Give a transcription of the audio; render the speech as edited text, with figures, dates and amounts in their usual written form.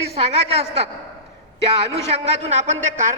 सांगायच्या असतात, त्या अनुषंगातून आपण ते कार्य.